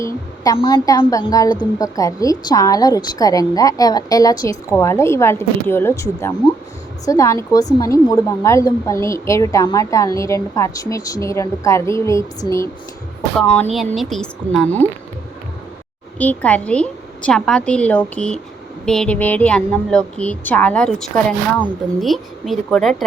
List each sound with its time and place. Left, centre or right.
0.0 s a woman's voice: centre
13.3 s a woman's voice: centre
16.1 s a woman's voice: centre